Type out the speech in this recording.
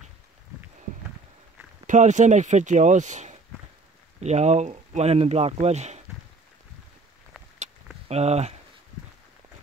Perhaps I make videos, you know, when I'm in Blackwood.